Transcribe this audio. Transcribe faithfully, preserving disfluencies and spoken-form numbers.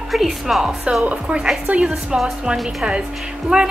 Pretty small, so of course I still use the smallest one because liner